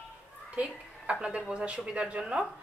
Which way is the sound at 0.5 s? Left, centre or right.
Centre.